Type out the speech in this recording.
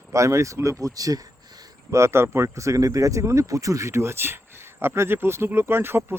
Primary স্কুলে পড়ছে বা তারপর একটু সেকেন্ডারিতে গেছে, এগুলো নিয়ে প্রচুর ভিডিও আছে। আপনারা যে প্রশ্নগুলো করেন সব।